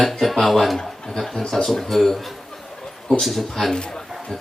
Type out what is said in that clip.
จำปาวันนะครับท่านสาธารณสุขอำเภอ โคกศรีสุพรรณ